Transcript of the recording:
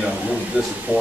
A little disappointed.